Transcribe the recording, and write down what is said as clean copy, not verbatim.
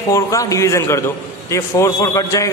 4 का डिवीजन कर दो, तो ये 4 4 कट जाएगा।